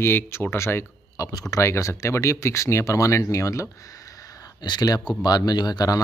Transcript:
ये एक छोटा सा एक आप उसको ट्राई कर सकते हैं, बट ये फिक्स नहीं है, परमानेंट नहीं है, मतलब इसके लिए आपको बाद में जो है कराना।